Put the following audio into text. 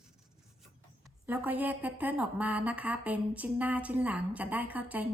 แล้วก็แยก pattern ออกมานะคะ เป็นชิ้นหน้าชิ้นหลังจะได้เข้าใจ